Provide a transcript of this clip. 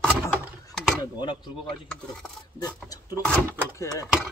힘드네. 워낙 굵어가지고 힘들어. 근데 작두로 이렇게.